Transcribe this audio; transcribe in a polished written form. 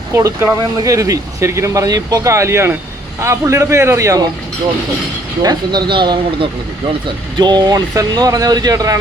കൊടുക്കണമെന്ന് കരുതി. ശരിക്കും പറഞ്ഞ ഇപ്പോൾ കാലിയാണ്. ആ പുള്ളിയുടെ പേരറിയാമോ? ജോൺസൺ. ജോൺസൺ എന്ന് പറഞ്ഞ ആളാണ് കൊണ്ട് നോക്കുന്നത്. ജോൺസൺ. ജോൺസൺ എന്ന് പറഞ്ഞ ഒരു ചേട്ടനാണ്.